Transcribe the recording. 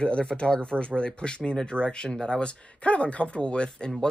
Other photographers where they pushed me in a direction that I was kind of uncomfortable with and